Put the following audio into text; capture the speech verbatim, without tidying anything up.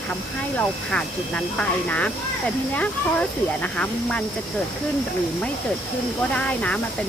ทำให้เราผ่านจุดนั้นไปนะ แต่ทีเนี้ยข้อเสียนะคะ มันจะเกิดขึ้นหรือไม่เกิดขึ้นก็ได้นะ มันเป็น